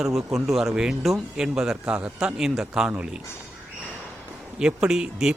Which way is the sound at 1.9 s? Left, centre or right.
Right.